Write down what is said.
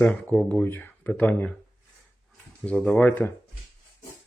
В кого будуть питання, задавайте.